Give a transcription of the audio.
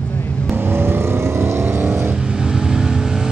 (no speech)